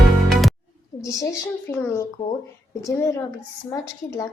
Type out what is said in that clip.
W dzisiejszym filmiku będziemy robić smaczki dla